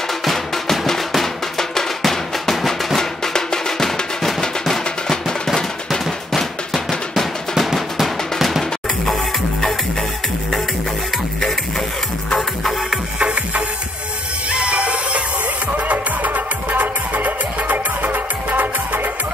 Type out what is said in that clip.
(no speech)